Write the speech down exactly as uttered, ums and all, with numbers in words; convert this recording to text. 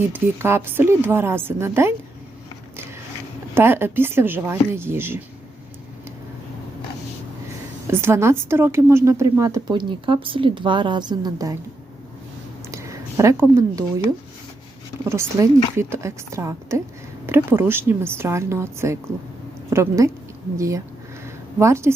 Дві капсулі два рази на день після вживання їжі. З дванадцяти років можна приймати по одній капсулі два рази на день. Рекомендую рослинні фітоекстракти при порушенні менструального циклу. Виробник Індія. Вартість.